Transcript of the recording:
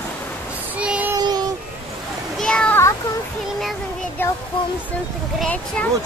Și eu acum filmez un video cum sunt în Grecia.